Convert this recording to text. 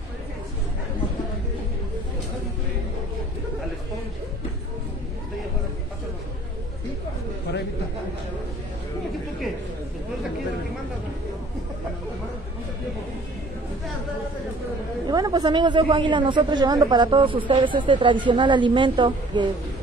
Y bueno, pues amigos de Ojo Águila, nosotros llevando para todos ustedes este tradicional alimento que